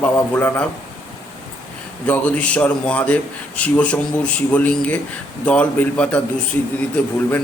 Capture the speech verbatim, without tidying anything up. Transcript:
বাবা ভোলানাথ, জগদীশ্বর মহাদেব, শিবশম্ভুর শিবলিঙ্গে দল বেলপাতা দুঃস্মৃতি দিতে ভুলবেন।